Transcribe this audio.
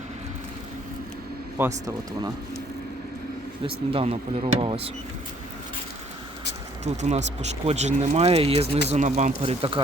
Паста от вона. Десь недавно полірувалась. Тут у нас пошкоджень немає, є знизу на бампері така.